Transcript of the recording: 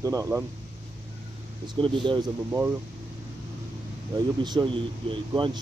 Done out land. It's going to be there as a memorial. You'll be showing your grandchildren.